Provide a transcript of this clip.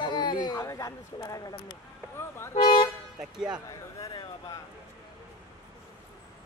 हमें जानबूझ के लगाया मैडम ने। तकिया।